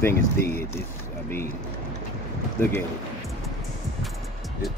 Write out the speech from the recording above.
Thing is dead. I mean, look at it. This